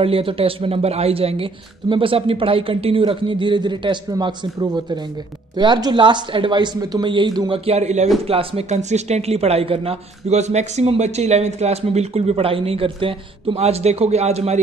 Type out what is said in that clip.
पढ़ लिया तो टेस्ट में नंबर आ ही जाएंगे। तुम्हें बस अपनी पढ़ाई कंटिन्यू रखनी है, धीरे धीरे टेस्ट में मार्क्स इंप्रूव होते रहेंगे। तो यार जो लास्ट एडवाइस मैं तुम्हें यही दूंगा कि यार 11th class में कंसिस्टेंटली पढ़ाई करना, because maximum बच्चे 11th class में बिल्कुल भी पढ़ाई नहीं करते हैं। तुम आज देखोगे, आज हमारी